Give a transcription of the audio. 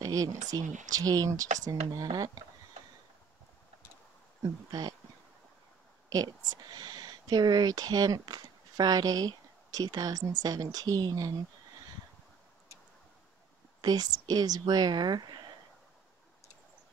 I didn't see any changes in that. But it's February 10th, Friday, 2017, and this is where